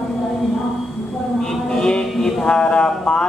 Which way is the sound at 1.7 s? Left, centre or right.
Centre.